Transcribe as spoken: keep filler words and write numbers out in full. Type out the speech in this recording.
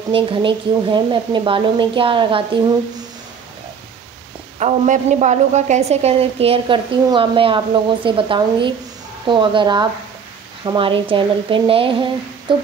इतने घने क्यों हैं, मैं अपने बालों में क्या लगाती हूँ और मैं अपने बालों का कैसे कैसे केयर करती हूँ, अब मैं आप लोगों से बताऊंगी। तो अगर आप हमारे चैनल पे नए हैं तो।